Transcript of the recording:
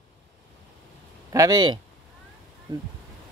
கவி.